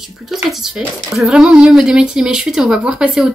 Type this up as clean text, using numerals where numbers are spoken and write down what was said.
Je suis plutôt satisfaite. Je vais vraiment mieux me démaquiller mes chutes et on va pouvoir passer au